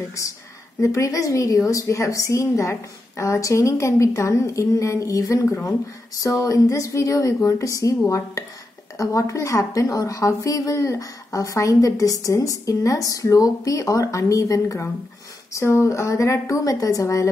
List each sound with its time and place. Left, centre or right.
0.7 s a woman's voice: left
8.9 s a woman's voice: left